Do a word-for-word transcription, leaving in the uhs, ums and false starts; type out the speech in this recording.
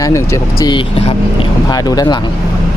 หนึ่งเจ็ดหก จี นะครับเนี่ยผมพาดูด้านหลัง